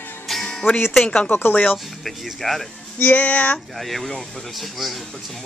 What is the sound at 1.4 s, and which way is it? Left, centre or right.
Speech, left.